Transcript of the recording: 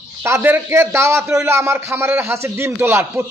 তাদেরকে দাওয়াত রইল আমার খামারের হাঁসের ডিম তোলার।